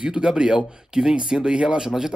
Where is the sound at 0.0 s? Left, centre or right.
Centre.